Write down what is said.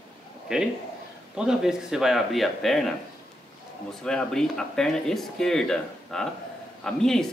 Ok? Toda vez que você vai abrir a perna, você vai abrir a perna esquerda, tá? A minha